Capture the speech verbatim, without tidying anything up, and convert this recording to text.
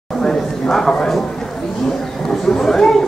Ah, Raphaël.